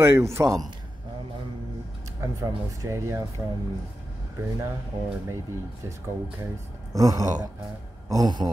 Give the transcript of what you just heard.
Where are you from? I'm from Australia, from Boonah, or maybe just Gold Coast. That part.